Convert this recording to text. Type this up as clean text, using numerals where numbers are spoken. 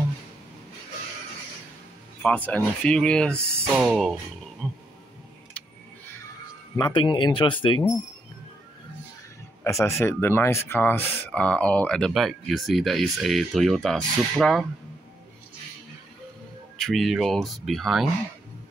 Fast and Furious, so nothing interesting. As I said, the nice cars are all at the back. You see, there is a Toyota Supra, 3 rows behind.